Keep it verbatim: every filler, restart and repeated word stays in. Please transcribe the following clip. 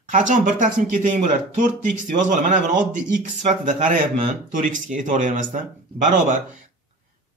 Qachon bir taqsim ikkiga teng bo'lar? to'rt x deb yozib olaman. Mana buni oddiy x sifatida qarayapman, to'rt x ga e'tibor bermasdan. Barobar.